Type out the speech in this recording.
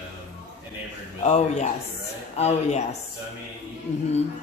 enamored with Oh, her too, yes. right? Oh, yes. So I mean,